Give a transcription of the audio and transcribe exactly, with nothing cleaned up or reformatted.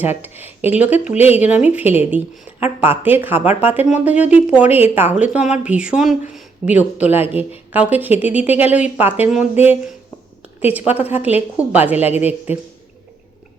ঝাট, এগুলোকে তুলে এই জন্য আমি ফেলে দিই। আর পাতের খাবার পাতের মধ্যে যদি পড়ে তাহলে তো আমার ভীষণ বিরক্ত লাগে। কাউকে খেতে দিতে গেলে ওই পাতের মধ্যে তেজপাতা থাকলে খুব বাজে লাগে দেখতে।